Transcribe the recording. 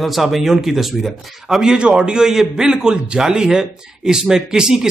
साहब हैं, ये उनकी तस्वीर है। अब ये जो ऑडियो है ये बिल्कुल जाली है, इसमें किसी।